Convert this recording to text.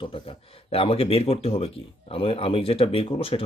টাকা। তাই আমাকে বের করতে হবে কি, আমি যেটা বের করবো সেটা।